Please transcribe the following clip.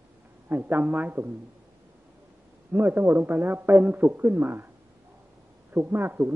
ให้จำไว้ตรงนี้ เมื่อสงบลงไปแล้วเป็นสุขขึ้นมา สุขมากสุข